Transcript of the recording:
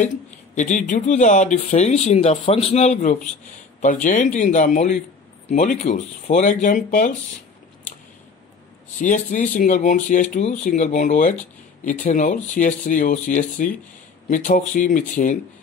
It is due to the difference in the functional groups present in the molecules. For example, CH3 single bond CH2 single bond OH, ethanol, CH3O CH3, methoxymethane.